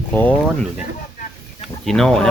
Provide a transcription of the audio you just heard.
คนดูดิ ของจีโน่นะ